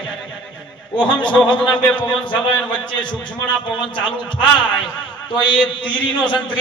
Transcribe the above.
Ohm સોહમના બે પવન ચલાય, વચ્ચે સૂક્ષ્મના પવન ચાલુ થાય તો એ તીરીનો.